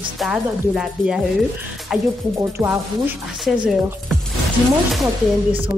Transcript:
Stade de la BAE à Yopougon Rouge à 16h. Dimanche 31 décembre.